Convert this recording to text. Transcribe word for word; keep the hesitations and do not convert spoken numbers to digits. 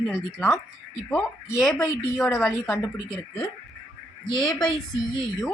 எழுதிக்கலாம். இப்போது ஏ by டியோட value கண்டுபிடிக்கிறதுக்கு ஏ பை சியையும்.